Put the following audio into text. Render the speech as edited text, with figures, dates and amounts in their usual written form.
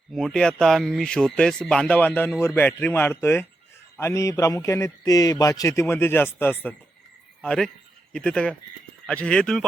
मोठे आता मी शोधतोय, बांधा बांधांवर बॅटरी मारतोय आणि प्रामुख्याने ते भात शेतीमध्ये जास्त असतात. अरे, इथे तर अच्छा, हे तुम्ही.